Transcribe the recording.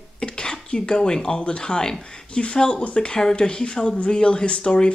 It kept you going all the time. You felt with the character, he felt real, his story